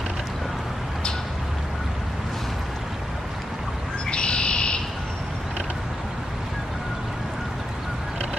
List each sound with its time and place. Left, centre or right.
4.1 s bird: left